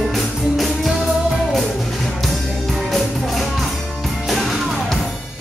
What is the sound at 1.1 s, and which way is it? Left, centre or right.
Music, centre.